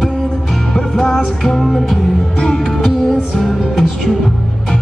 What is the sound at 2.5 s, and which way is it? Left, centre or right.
Music, centre.